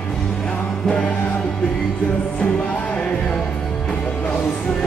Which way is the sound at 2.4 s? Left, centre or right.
Left.